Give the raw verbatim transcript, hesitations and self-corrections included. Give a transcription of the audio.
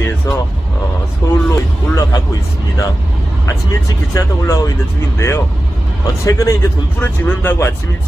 위해서 어, 서울로 올라가고 있습니다. 아침 일찍 기차 타고 올라오고 있는 중인데요. 어, 최근에 이제 동풀을 찍는다고 아침 일찍.